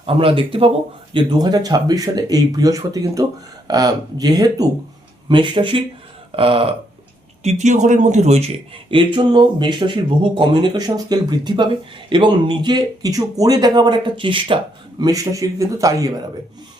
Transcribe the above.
আমরা দেখতে পাবো যে 2026 সালে এই বৃহস্পতি কিন্তু যেহেতু মেষ রাশির তৃতীয় ঘরের মধ্যে রয়েছে, এর জন্য মেষ রাশির বহু কমিউনিকেশন স্কিল বৃদ্ধি পাবে এবং নিজে কিছু করে দেখাবার একটা চেষ্টা মেষ রাশিকে কিন্তু তাড়িয়ে বেড়াবে।